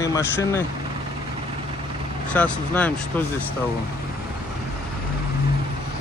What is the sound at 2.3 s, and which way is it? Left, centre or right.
Speech, centre.